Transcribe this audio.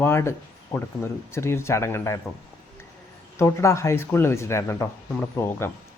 Award കൊടുക്കുന്നൊരു ചെറിയൊരു ചടങ്ങുണ്ടായിരുന്നു. തോട്ടട ഹൈസ്കൂളിൽ വെച്ചിട്ടായിരുന്നു കേട്ടോ നമ്മുടെ പ്രോഗ്രാം.